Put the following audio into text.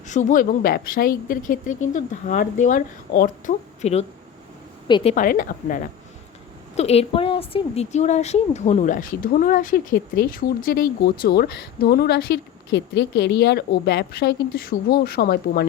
শুভ এবং ব্যবসায়িকদের ক্ষেত্রে কিন্তু ধার দেওয়ার অর্থ ফেরত পেতে পারেন আপনারা। তো এরপরে আসছে দ্বিতীয় রাশি ধনুরাশি। ধনুরাশির ক্ষেত্রে সূর্যের এই গোচর ধনুরাশির ক্ষেত্রে কেরিয়ার ও ব্যবসায় কিন্তু শুভ সময় প্রমাণিত।